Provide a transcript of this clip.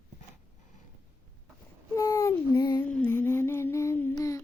Na na na na na na.